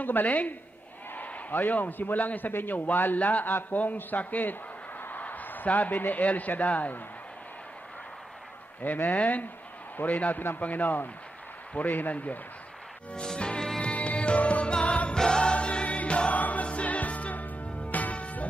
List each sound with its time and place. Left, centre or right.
0.0 s a man's voice: left
5.2 s a sound: left
6.2 s speech: left
8.8 s speech: left
13.1 s music: left
15.1 s choir: centre
15.5 s music: left